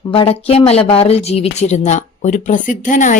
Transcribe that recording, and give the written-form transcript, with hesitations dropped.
വടക്കേ മലബാറിൽ ജീവിച്ചിരുന്ന ഒരു പ്രസിദ്ധനായ